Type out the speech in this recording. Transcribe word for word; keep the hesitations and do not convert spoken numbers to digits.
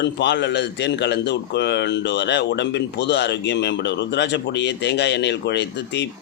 பால் அல்லது தேன் கலந்து உட்கொண்டு வர உடம்பின் பொது ஆரோக்கியம் மேம்படும். ருத்ராட்ச பொடியை தேங்காய் எண்ணெயில் குழைத்து தீ.